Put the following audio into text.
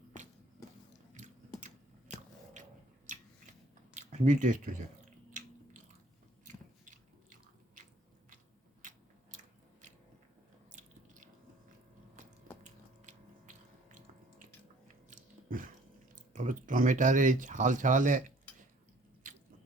Heavy taste হয়েছে। তবে টমেটোর এই ছাল ছাড়ালে।